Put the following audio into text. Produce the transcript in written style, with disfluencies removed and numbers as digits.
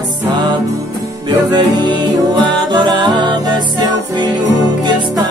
Meu velhinho adorado é seu filho que está.